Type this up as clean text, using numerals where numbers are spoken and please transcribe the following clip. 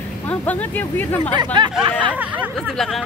Maaf banget ya Bu Irna, maaf banget ya. Terus di belakang.